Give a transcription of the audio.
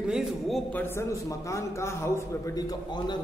Means वो person उस मकान का, हाउस प्रॉपर्टी का ऑनर।